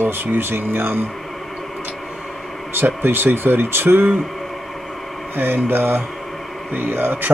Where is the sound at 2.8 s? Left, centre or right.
Right.